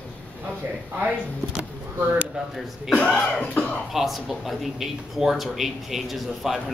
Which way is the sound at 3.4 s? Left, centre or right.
Left.